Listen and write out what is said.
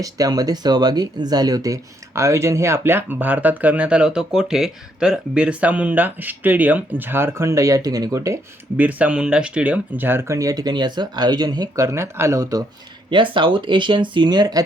त्यामध्ये सहभागी झाले होते. आयोजन हे आपल्या भारतात करण्यात आलं होतं. कोठे? तर बिरसा मुंडा स्टेडियम, झारखंड या ठिकाणी. कोठे? बिरसा मुंडा स्टेडियम, झारखंड या ठिकाणी याचं आयोजन हे करण्यात आलं होतं. या south Asian senior.